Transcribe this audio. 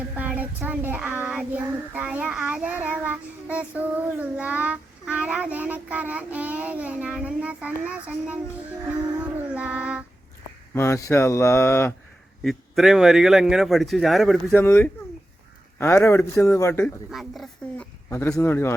പടച്ചോന്റെ ആദ്യ മുത്തായ ആദരവ റസൂലുള്ള, ആരാധനക്കാരൻ ഏകനാണെന്ന സന്ദേശം നൽകി നൂറുള്ള. മാഷാ അല്ലാ, ഇത്രയും വരികൾ എങ്ങനെ പഠിച്ചു? ആരാ പഠിപ്പിച്ചു തന്നത്? ആരാ പഠിപ്പിച്ചു തന്നത് പാട്ട്? മദ്രസന്ന്. മദ്രസ. പഠിച്ചു.